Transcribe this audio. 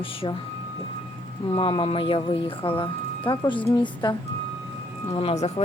Що мама моя виїхала також з міста. Вона захворіла.